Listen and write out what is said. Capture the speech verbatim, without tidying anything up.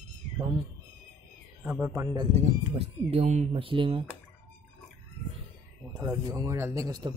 तो हम यहाँ पर पानी डाल देंगे गेहूँ मछली में, और थोड़ा गेहूँ में डाल देंगे दोस्तों।